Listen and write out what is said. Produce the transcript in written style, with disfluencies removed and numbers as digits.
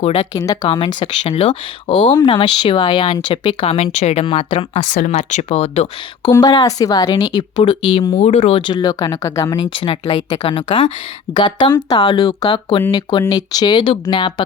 కూడా కింద కామెంట్ సెక్షన్లో ఓం నమః శివాయ అని చెప్పి కామెంట్ చేయడం మాత్రం అస్సలు మర్చిపోవద్దు. కుంభరాశి వారిని ఇప్పుడు ఈ 3 రోజుల్లో కనుక గమనించినట్లయితే కనుక గతం తాలూకా కొన్ని కొన్ని చేదు జ్ఞాపకాలు.